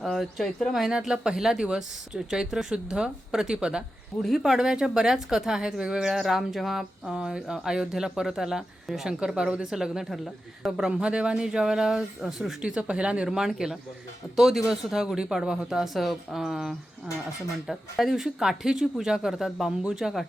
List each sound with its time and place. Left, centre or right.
0.0 s speech: centre
6.1 s speech: centre
7.0 s speech: centre
10.1 s speech: centre
10.8 s speech: centre
12.6 s speech: right
13.2 s speech: centre
17.7 s speech: centre